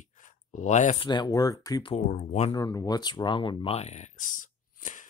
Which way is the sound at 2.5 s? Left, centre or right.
Centre.